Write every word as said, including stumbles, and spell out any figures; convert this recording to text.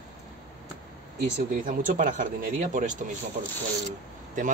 Y se utiliza mucho para jardinería por esto mismo, por, por el tema.